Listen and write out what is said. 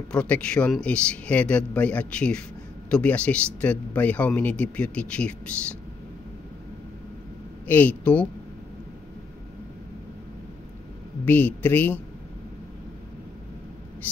Protection is headed by a chief to be assisted by how many deputy chiefs? A. 2, B. 3,